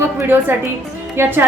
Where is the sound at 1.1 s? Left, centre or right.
Right.